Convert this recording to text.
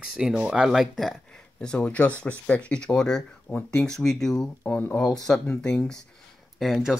You know, I like that. And so just respect each other on things we do, on all certain things, and just.